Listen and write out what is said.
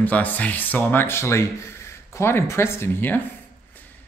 I see, so I'm actually quite impressed in here.